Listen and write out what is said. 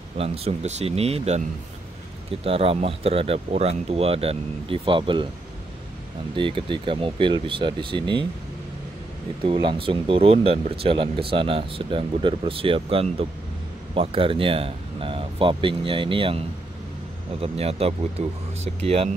Langsung ke sini dan kita ramah terhadap orang tua dan difabel. Nanti ketika mobil bisa di sini, itu langsung turun dan berjalan ke sana. Sedang Buder persiapkan untuk pagarnya. Nah, vapingnya ini yang ternyata butuh sekian.